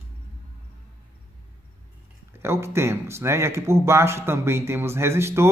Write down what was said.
É o que temos, né? E aqui por baixo também temos resistor.